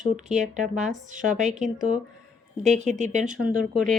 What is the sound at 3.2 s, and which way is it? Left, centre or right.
Speech, centre.